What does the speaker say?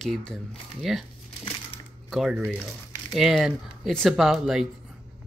Gave them, yeah, guardrail. And it's about like